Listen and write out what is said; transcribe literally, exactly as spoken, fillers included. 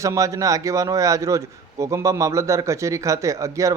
સમાજના આગેવાનોએ આજરોજ ઘોઘંબા મામલતદાર કચેરી ખાતે અગિયાર.